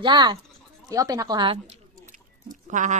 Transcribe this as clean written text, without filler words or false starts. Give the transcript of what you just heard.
Ja. I-open ako ha. Ha.